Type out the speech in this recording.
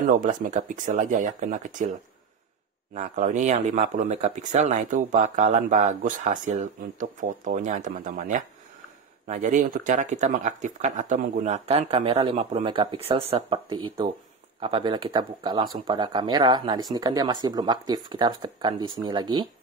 12 megapiksel aja ya, kena kecil. Nah, kalau ini yang 50 megapiksel, nah itu bakalan bagus hasil untuk fotonya teman-teman ya. Nah, jadi untuk cara kita mengaktifkan atau menggunakan kamera 50 megapiksel seperti itu. Apabila kita buka langsung pada kamera, nah di sini kan dia masih belum aktif. Kita harus tekan di sini lagi.